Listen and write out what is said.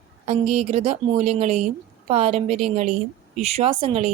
അംഗീകൃത മൂല്യങ്ങളെയും പാരമ്പര്യങ്ങളെയും വിശ്വാസങ്ങളെയും.